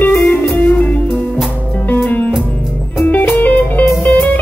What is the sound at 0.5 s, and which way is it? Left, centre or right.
Music, left.